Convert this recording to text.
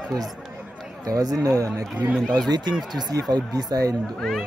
Because there wasn't an agreement. I was waiting to see if I would be signed or.